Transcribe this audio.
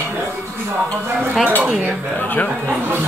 Thank you. Pleasure.